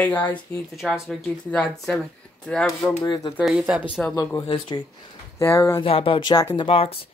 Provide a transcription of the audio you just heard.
Hey guys, here's the Josh Kid 2007. Today we're going to be the 30th episode of Local History. Today we're going to talk about Jack in the Box.